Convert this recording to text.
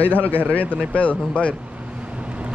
Ahí déjalo que se reviente, no hay pedo, es un bagre.